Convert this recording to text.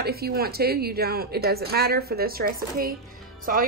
If you want to, you don't, it doesn't matter for this recipe. So all